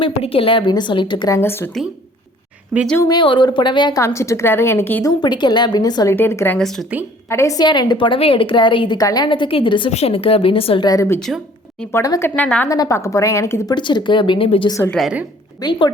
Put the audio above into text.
பிடிக்கல அப்படின்னு சொல்லிட்டு இருக்கிறாங்க ஸ்ருதி. பிஜுவுமே ஒரு ஒரு புடவையாக காமிச்சிட்டு இருக்கிறாரு. எனக்கு இதுவும் பிடிக்கல அப்படின்னு சொல்லிட்டே இருக்கிறாங்க ஸ்ருதி. கடைசியாக 2 புடவை எடுக்கிறாரு. இது கல்யாணத்துக்கு, இது ரிசப்ஷனுக்கு அப்படின்னு சொல்றாரு பிஜு. நீ புடவை கட்டினா நான் தானே பார்க்க போறேன், எனக்கு இது பிடிச்சிருக்கு அப்படின்னு பிஜு சொல்றாரு. பில் போட்டு.